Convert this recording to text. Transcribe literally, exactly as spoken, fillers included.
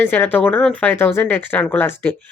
ಎಲ್ಲ ತೊಗೊಂಡ್ರೆ ಒಂದು five thousand extra ಅನ್ಕೊಳ್ಳೋ ಅಷ್ಟೇ.